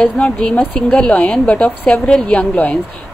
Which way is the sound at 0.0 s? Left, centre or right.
Centre.